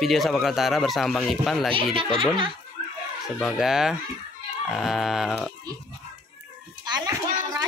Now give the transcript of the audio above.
Video Sahabat Kaltara bersama Bang Ipan lagi di kebun. Semoga.